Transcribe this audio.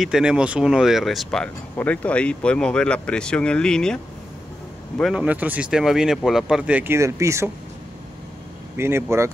Y tenemos uno de respaldo, ¿correcto? Ahí podemos ver la presión en línea. Bueno, nuestro sistema viene por la parte de aquí del piso. Viene por acá.